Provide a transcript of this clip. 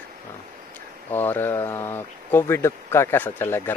हाँ। और कोविड का कैसा चल रहा है घर?